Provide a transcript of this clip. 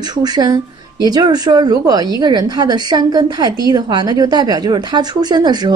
出身，也就是说，如果一个人他的山根太低的话，那就代表就是他出生的时候。